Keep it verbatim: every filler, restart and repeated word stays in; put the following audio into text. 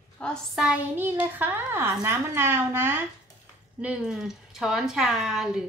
ก็ใส่นี่เลยค่ะ น้ำมะนาวนะ หนึ่งช้อนชาหรือ